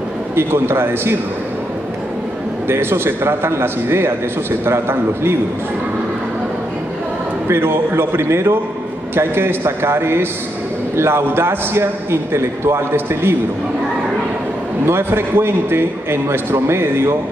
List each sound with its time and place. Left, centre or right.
0.4 s a man's voice: right
2.7 s a man's voice: right
7.4 s a man's voice: right
14.9 s a man's voice: right